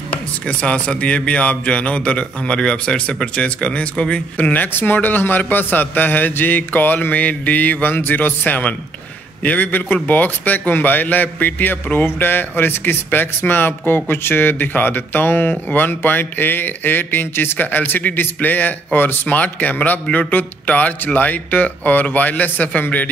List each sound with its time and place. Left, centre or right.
0.5 s a man's voice: centre